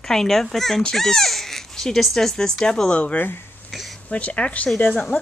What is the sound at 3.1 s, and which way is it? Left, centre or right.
Speech, left.